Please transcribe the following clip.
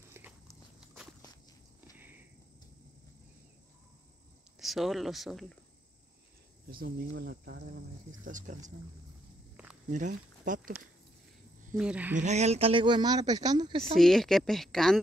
Solo, solo. Es domingo en la tarde, la mayoría está descansando. Mira, pato. Mira. Mira, ya el talego de mar pescando que está. Sí, es que pescando.